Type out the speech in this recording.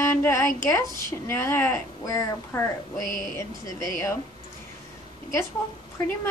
And I guess now that we're partway into the video, I guess we'll pretty much